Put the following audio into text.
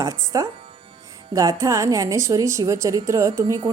वाचता? गाथा, ज्ञानेश्वरी, शिवचरित्र तुम्ही.